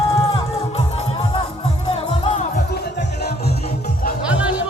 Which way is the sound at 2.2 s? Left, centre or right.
Left.